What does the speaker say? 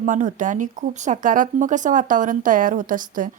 निर्माण होतं आणि खूप सकारात्मक असं वातावरण तयार होत असतं.